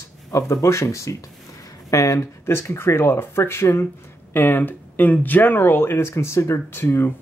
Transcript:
of the bushing seat. And this can create a lot of friction, and in general, it is considered to